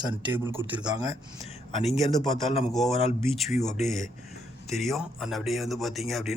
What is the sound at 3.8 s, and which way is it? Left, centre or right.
Speech, centre.